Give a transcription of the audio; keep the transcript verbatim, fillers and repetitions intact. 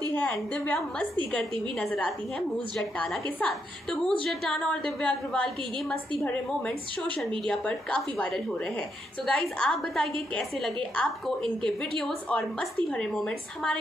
है एंड दिव्या मस्ती करती हुई नजर आती है मूस जट्टाना के साथ। तो मूस जट्टाना और दिव्या अग्रवाल के ये मस्ती भरे moments social media पर काफी वायरल हो रहे हैं। सो गाइज, आप बताइए कैसे लगे आपको इनके वीडियोस और मस्ती भरे मोमेंट्स हमारे।